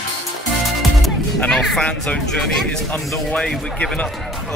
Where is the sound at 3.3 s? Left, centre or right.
Left.